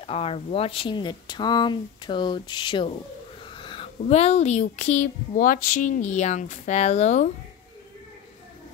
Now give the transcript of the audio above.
Are watching the Tom Toad Show. Well, you keep watching, young fellow.